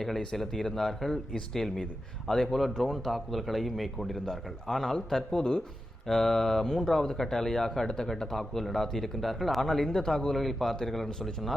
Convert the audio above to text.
செலுத்தியிருந்தார்கள் Israel மீது. அதே போல ட்ரோன் தாக்குதல்களையும் மேற்கொண்டிருந்தார்கள். ஆனால் தற்போது மூன்றாவது கட்ட அலையாக அடுத்த கட்ட தாக்குதல் நடாத்தி இருக்கின்றார்கள். ஆனால் இந்த தாக்குதல்களில் பார்த்தீர்கள் என்று சொல்லி சொன்னால்